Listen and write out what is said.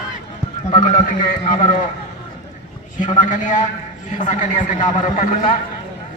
পাকুল্লা থেকে আবারও সোনাকানিয়া, সোনাকানিয়া থেকে আবারও পাকুল্লা।